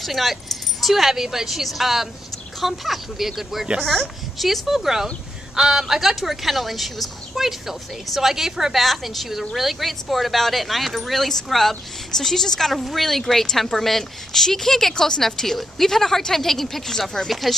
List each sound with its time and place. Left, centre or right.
0.0 s speech: centre
8.7 s speech: centre